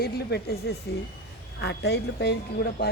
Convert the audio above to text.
టైర్లు పెట్టేసేసి ఆ టైర్లు పైకి కూడా.